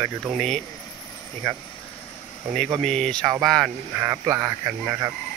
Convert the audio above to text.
อยู่ตรงนี้ นี่ครับ ตรงนี้ก็มีชาวบ้านหาปลากันนะครับ